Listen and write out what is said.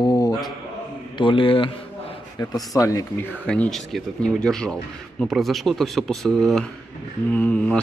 Вот. То ли это сальник механический этот не удержал. Но произошло это все после.